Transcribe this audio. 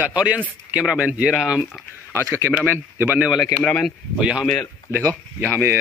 Audience, cameraman, ये रहा हम आज का कैमरामैन, ये बनने वाला कैमरामैन। और यहाँ में देखो, यहाँ में।